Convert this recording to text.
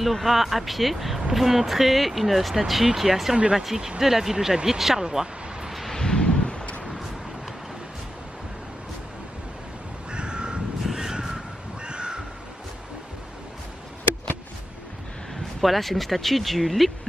Laura à pied pour vous montrer une statue qui est assez emblématique de la ville où j'habite, Charleroi. Voilà, c'est une statue du